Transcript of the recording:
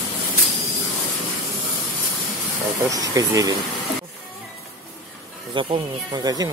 Картошечка, зелень. Заполненность магазина.